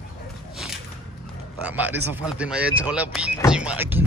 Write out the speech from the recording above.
La madre, hizo falta y no haya echado la pinche máquina.